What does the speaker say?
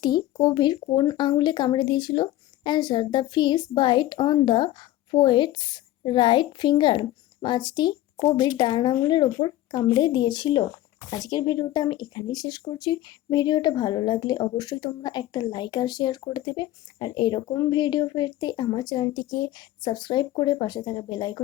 কবির কোন আঙুলে কামড়ে দিয়েছিল? Answer, the fish bite on the poet's right finger. মাছটি কবির ডান আঙুলের ওপর কামড়ে দিয়েছিল। আজকের ভিডিওটা আমি এখানেই শেষ করছি। ভিডিওটা ভালো লাগলে অবশ্যই তোমরা একটা লাইক আর শেয়ার করে দেবে। আর এরকম ভিডিও পেতে আমার চ্যানেলটিকে সাবস্ক্রাইব করে পাশে থাকা বেল আইকন।